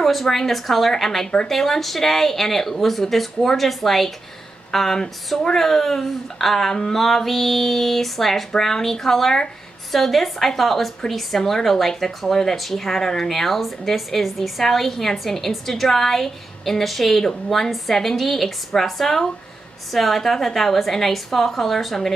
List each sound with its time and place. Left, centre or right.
0.0 s speech: centre
1.2 s speech: centre
1.5 s speech: centre